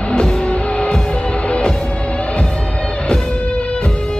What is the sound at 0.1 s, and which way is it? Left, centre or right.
Music, left.